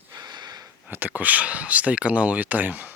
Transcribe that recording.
А також гостей каналу вітаємо.